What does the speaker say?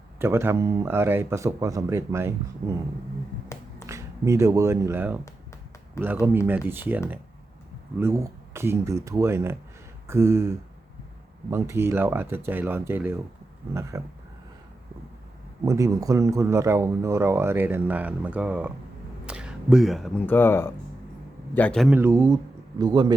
จะไปทำอะไรประสบความสำเร็จไหม มี The World อยู่แล้ว แล้วก็มี Magician เนี่ย หรือ King ถือถ้วยนะ คือบางทีเราอาจจะใจร้อนใจเร็วนะครับ บางทีเหมือนคนเราอะไรนานๆมันก็ เบื่อมันก็ อยากจะให้มันรู้ว่ามันเป็น